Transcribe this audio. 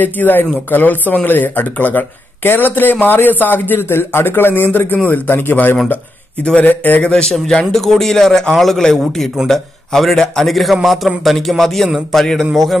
എത്തിയതായിരുന്നു കലോത്സവങ്ങളിലെ അടുക്കളകൾ. കേരളത്തിലെ മാറിയ സാഹചര്യത്തിൽ അടുക്കള നിയന്ത്രിക്കുന്നതിൽ തനിക്ക് ഭയമുണ്ട്. ഇതുവരെ ഏകദേശം 2 കോടിയിലേറെ ആളുകളെ ഊട്ടിയിട്ടുണ്ട്. അവരുടെ അനുഗ്രഹം മാത്രം തനിക്ക് മതിയെന്നും പഴയിടം മോഹൻ.